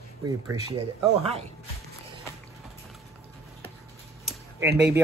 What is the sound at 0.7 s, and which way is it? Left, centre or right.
Speech, centre.